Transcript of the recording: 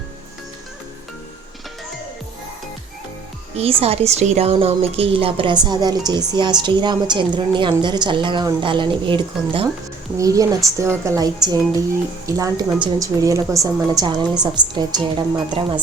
ఈసారి శ్రీరామనవమికి ఇలా ప్రసాదాలు చేసి ఆ శ్రీరామచంద్రుణ్ణి అందరూ చల్లగా ఉండాలని వేడుకుందాం. వీడియో నచ్చితే ఒక లైక్ చేయండి. ఇలాంటి మంచి మంచి వీడియోల కోసం మన ఛానల్ని సబ్స్క్రైబ్ చేయడం మాత్రం.